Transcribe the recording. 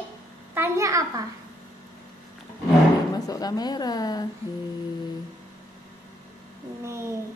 Tanya apa? Masuk kamera. Nih.